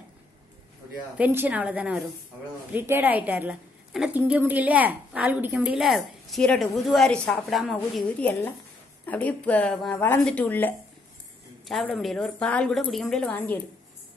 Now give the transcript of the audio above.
Pension அவ்வளோதானே வரும். Retired ஆகிட்டார்ல. ஆனால் திங்க முடியல, பால் குடிக்க முடியல, சீரட்டை ஊதுவார், சாப்பிடாம ஊதி ஊதி எல்லாம் அப்படியே வளர்ந்துட்டு உள்ள சாப்பிட முடியல, ஒரு பால் கூட குடிக்க முடியல, வாந்தி எடுக்கும்.